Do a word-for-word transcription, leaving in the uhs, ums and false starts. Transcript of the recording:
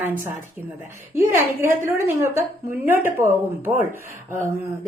സാധിക്കുന്നത്. ഈ ഒരു അനുഗ്രഹത്തിലൂടെ നിങ്ങൾക്ക് മുന്നോട്ട് പോകുമ്പോൾ.